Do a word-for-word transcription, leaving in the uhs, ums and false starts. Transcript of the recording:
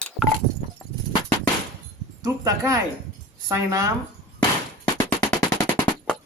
ทุบตะไคร้ใส่น้ำ